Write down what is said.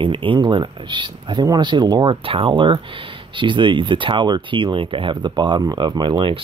In England, I think I want to say Laura Towler. She's the Towler Tea link I have at the bottom of my links.